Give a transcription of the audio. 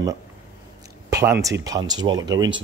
Planted plants as well that go into